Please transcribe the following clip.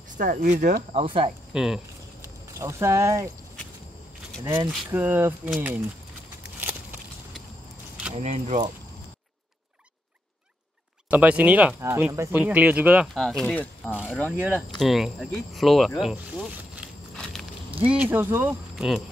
Start with the outside. Outside. And then curve in. And then drop. Sampai sini lah. pun, Ha, sampai sini lah. Clear juga lah. Ha, clear. Ha, around here lah. Okay. Flow lah. Drop. This also.